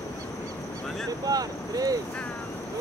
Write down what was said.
Prepara. 3,